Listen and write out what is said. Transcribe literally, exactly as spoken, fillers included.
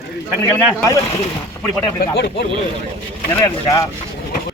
டக்குனு கேளுங்க. இப்படி போட்டா எப்படி இருக்கும்? நிறைய இருந்துச்சா?